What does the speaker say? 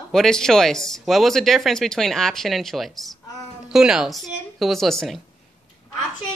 What is choice? What was the difference between option and choice? Who knows? Option. Who was listening? Option.